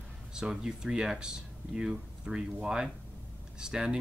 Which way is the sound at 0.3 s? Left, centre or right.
Centre.